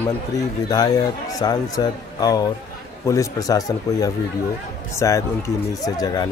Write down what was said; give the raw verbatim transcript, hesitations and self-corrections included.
मंत्री, विधायक, सांसद और पुलिस प्रशासन को यह वीडियो शायद उनकी नींद से जगाने।